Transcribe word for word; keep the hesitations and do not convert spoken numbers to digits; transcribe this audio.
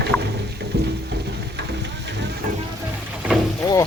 ઓ.